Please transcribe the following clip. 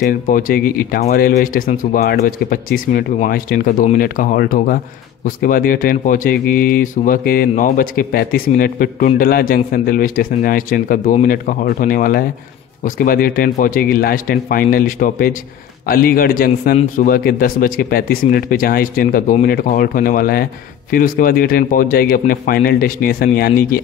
Train पहुंचेगी Etawah railway station सुबह 8:25 पे, वहाँ इस ट्रेन का 2 मिनट का हॉल्ट होगा। उसके बाद ये ट्रेन पहुंचेगी सुबह के 9:35 पे टुंडला junction railway station, जहाँ इस ट्रेन का 2 मिनट का हॉल्ट होने वाला है। उसके बाद ये ट्रेन पहुंचेगी last and final stoppage Aligarh junction सुबह के 10:35 पे, जहां इस ट्रेन का 2 मिनट का हॉल्ट होने वाला है। फिर उसके बाद ये ट्रेन पहुंच जाएगी अपने फाइनल डेस्टिनेशन यानी कि